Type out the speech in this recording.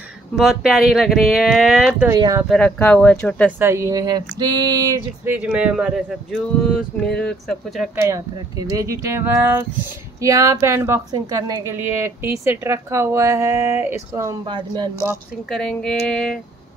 बहुत प्यारी लग रही है। तो यहाँ पे रखा हुआ है छोटा सा ये है फ्रिज। फ्रिज में हमारे सब जूस, मिल्क सब कुछ रखा है। यहाँ पे रखे वेजिटेबल। यहाँ पे अनबॉक्सिंग करने के लिए टी शर्ट रखा हुआ है, इसको हम बाद में अनबॉक्सिंग करेंगे।